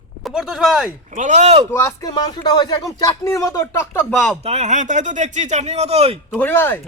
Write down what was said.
পরিতোষ ভাই বলো। তো আজকের মাংসটা হয়েছে একদম চাটনির মতো টক টক ভাব। তাই? হ্যাঁ, তাই তো দেখছি চাটনির মতোই। তো হরি ভাই।